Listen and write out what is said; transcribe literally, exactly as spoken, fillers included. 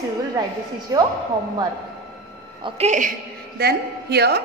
You will write. This is your homework. Okay. Then here.